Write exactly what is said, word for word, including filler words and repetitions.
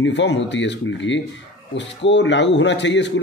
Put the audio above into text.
Uniform होती है school की, उसको लागू होना चाहिए स्कूल।